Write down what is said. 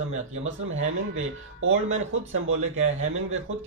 में आती है। मसलन Hemingway, old man खुद सिंबॉलिक है, हेमिंगवे खुद।